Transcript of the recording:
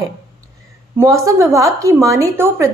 है। मौसम विभाग की माने तो।